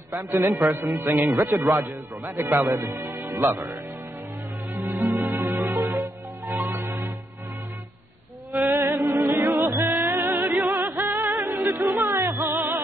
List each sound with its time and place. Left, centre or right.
0.4 s a man's voice: right
0.8 s speech: right
1.4 s a man's voice: right
2.2 s a man's voice: right
4.9 s music: right
5.3 s music: right
8.5 s music: right
11.2 s music: right